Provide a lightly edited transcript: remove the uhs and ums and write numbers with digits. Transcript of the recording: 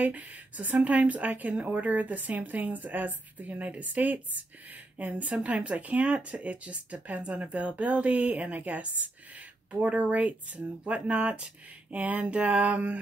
So sometimes I can order the same things as the United States, and sometimes I can't. It just depends on availability and I guess border rates and whatnot. And